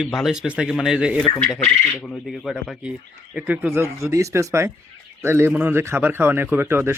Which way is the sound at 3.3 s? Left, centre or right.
Centre.